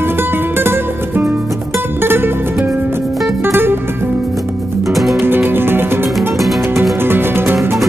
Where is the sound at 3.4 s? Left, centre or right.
Right.